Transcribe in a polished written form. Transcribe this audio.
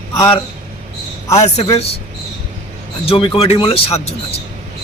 আর আইএসএফের জমি কমিটির মধ্যে 7 জন আছে।